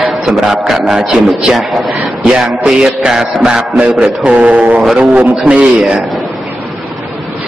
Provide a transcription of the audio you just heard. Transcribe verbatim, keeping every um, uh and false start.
សម្រាប់កណាជាម្ចាស់។ យ៉ាងទៀត ការស្ដាប់នៅព្រះធម៌រួមគ្នា។